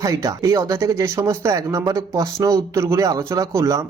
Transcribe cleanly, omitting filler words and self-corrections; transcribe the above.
এই অধ্যায় থেকে যে সমস্ত 1 নম্বরের প্রশ্ন উত্তরগুলি আলোচনা করলাম।